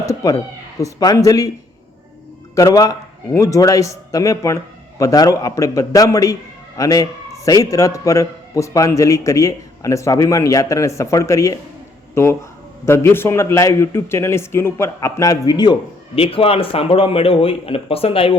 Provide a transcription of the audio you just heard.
રથ પર પુષ્પાંજલિ કરવા હું જોડાઈશ, તમે પણ પધારો. આપણે બધા મળી અને શહીદ રથ પર પુષ્પાંજલિ કરીએ અને સ્વાભિમાન યાત્રાને સફળ કરીએ. તો the Gir Somnath live YouTube ચેનલની સ્ક્રીન ઉપર આપના વિડીયો દેખવા અને સાંભળવા મળ્યો હોય અને પસંદ આવ્યો.